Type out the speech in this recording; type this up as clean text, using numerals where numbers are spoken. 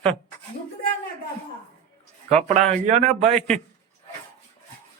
લુગડાના ગાભા. કપડા ગયો ને ભાઈ.